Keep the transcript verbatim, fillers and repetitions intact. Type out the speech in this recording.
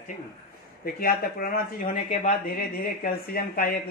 ठीक है। तो क्या होता है, पुराना चीज होने के बाद धीरे धीरे कैल्शियम का एक।